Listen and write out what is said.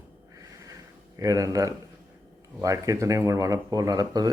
ஏனென்றால் வாழ்க்கை துணை உங்கள் மனப்போல் நடப்பது.